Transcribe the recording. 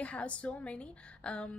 Have so many.